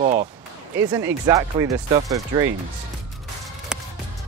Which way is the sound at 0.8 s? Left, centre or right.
Centre.